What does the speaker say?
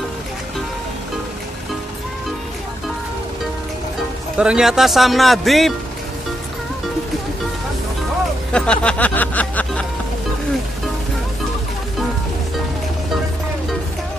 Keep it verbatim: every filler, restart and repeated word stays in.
Ternyata Sam Nadif.